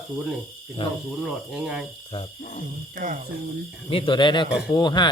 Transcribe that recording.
0นี่เป็น90โหลดง่าย ครับ 090 มีตัวใดแน่ขอปู